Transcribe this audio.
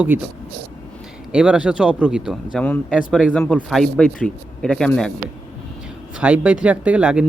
প্রকৃত। এবার আসে হচ্ছে অপ্রকৃত, যেমন as per example 5/3, এটা কেমনে আঁকবে? 5/3 আঁকতে গেলে আগে।